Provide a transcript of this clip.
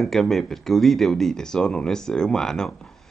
Anche a me, perché udite, udite, sono un essere umano.